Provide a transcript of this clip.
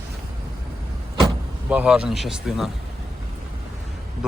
Багажна частина.